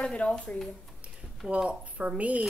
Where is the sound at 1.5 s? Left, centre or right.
Right.